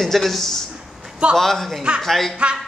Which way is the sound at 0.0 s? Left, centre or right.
Centre.